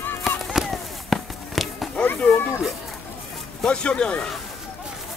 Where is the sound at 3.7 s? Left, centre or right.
Left.